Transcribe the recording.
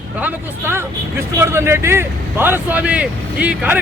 రామకృష్ణ, విష్ణువర్ధన్ రెడ్డి, బాలస్వామి ఈ.